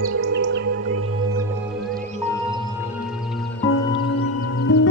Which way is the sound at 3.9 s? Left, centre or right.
Centre.